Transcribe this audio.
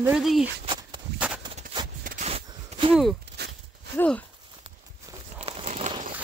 Literally. Ooh. Ooh.